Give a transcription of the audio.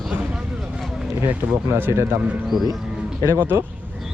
এখানে একটা বকনা আছে, এটার দাম করি। এটা কত?